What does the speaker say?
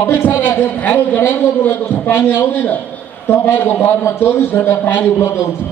अपेक्षा राखेर धारो जडान गर्नुभएको छ, पानी आउँदैन, तपाईँहरूको घरमा 24 घण्टा पानी उपलब्ध हुन्छ।